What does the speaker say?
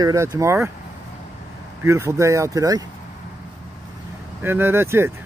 Here at Atmara. Beautiful day out today. And that's it.